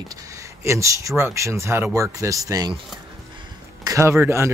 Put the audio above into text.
Instructions how to work this thing. Covered under.